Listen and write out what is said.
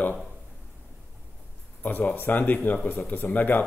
Az a szándéknyilatkozat, az a megállapodás.